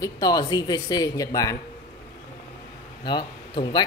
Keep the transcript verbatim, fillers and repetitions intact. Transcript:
Victor gi vê xê Nhật Bản. Đó, thùng vách.